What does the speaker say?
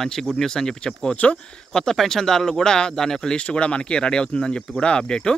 మంచి good news అని చెప్పి చెప్పుకోవచ్చు. కొత్త పెన్షన్దారులు కూడా దాని యొక్క లిస్ట్ కూడా మనకి రెడీ అవుతుందని చెప్పి కూడా అప్డేటు.